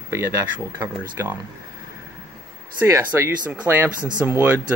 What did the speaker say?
But yeah, the actual cover is gone. So yeah, so I used some clamps and some wood to